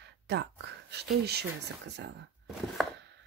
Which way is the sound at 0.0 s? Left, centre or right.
Right.